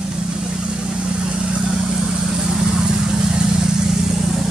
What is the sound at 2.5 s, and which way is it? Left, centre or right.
Vehicle, centre.